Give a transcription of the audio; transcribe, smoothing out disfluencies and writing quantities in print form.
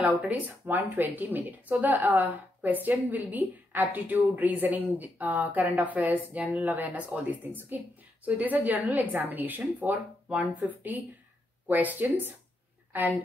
Allotted is 120 minutes. So the question will be aptitude, reasoning, current affairs, general awareness, all these things. Okay. So it is a general examination for 150 questions and